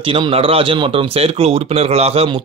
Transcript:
நடராஜன் மற்றும் செயற்குழு உறுப்பினர்களாக.